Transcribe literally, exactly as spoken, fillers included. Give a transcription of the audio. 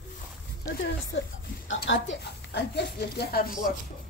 So there's, uh, I, I, think, I guess if they have more.